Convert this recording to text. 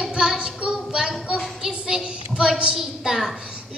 Páčkou bankovky si počítá.